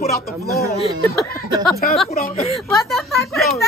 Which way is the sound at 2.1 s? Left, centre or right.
Left.